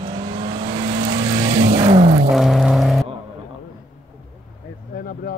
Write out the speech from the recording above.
È una brava.